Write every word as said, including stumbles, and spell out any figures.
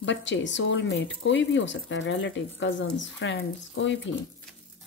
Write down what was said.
बच्चे, सोलमेट, कोई भी हो सकता है, relative, cousins, friends, कोई भी।